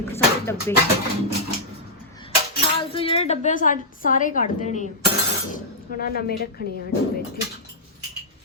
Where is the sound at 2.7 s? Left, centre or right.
Centre.